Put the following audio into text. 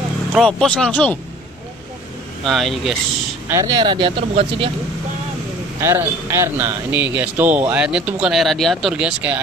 Kropos langsung. Nah ini guys, airnya air radiator bukan sih dia? Air. Nah ini guys tuh, airnya tuh bukan air radiator guys, kayak